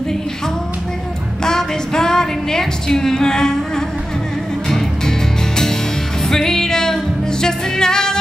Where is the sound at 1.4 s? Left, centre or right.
Centre.